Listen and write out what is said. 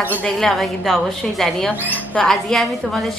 ঠাকুর দেখলে আমাকে কিন্তু অবশ্যই জানিও। তো আজকে আমি তোমাদের